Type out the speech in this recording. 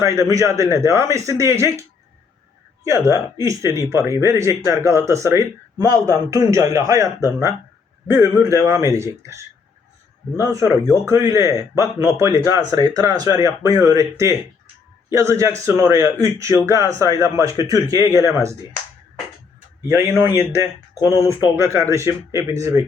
Galatasaray'da mücadelene devam etsin diyecek. Ya da istediği parayı verecekler Galatasaray'ın, Maldan Tuncay'la hayatlarına bir ömür devam edecekler. Bundan sonra yok öyle. Bak Napoli Galatasaray'a transfer yapmayı öğretti. Yazacaksın oraya 3 yıl Galatasaray'dan başka Türkiye'ye gelemez diye. Yayın 17'de konuğumuz Tolga kardeşim. Hepinizi bekliyorum.